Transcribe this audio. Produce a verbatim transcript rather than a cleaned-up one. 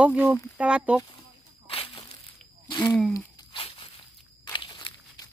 ตกอยู่แต่ว่าตก อืม